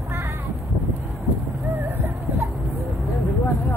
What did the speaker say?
Duluan ayo.